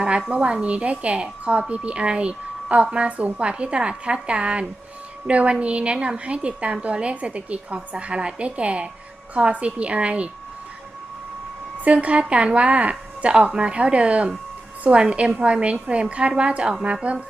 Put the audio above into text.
รัฐเมื่อวานนี้ได้แก่ Core PPI ออกมาสูงกว่าที่ตลาดคาดการณ์ โดยวันนี้แนะนำให้ติดตามตัวเลขเศรษฐกิจของสหรัฐได้แก่ Core CPI ซึ่งคาดการณ์ว่าจะออกมาเท่าเดิม ส่วน Employment Claim คาดว่าจะออกมาเพิ่ม